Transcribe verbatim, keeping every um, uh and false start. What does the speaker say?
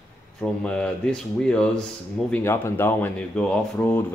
From uh, these wheels moving up and down when you go off-road.